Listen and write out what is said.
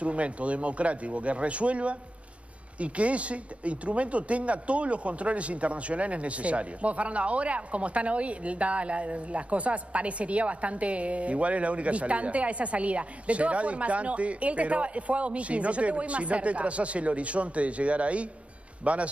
Instrumento democrático que resuelva y que ese instrumento tenga todos los controles internacionales necesarios. Sí. Bueno, Fernando, ahora, como están hoy, dadas las cosas, parecería bastante igual es la única salida distante a esa salida. De todas formas, distante, no, él fue a 2015, yo te voy más cerca. Si no te trazás el horizonte de llegar ahí, van a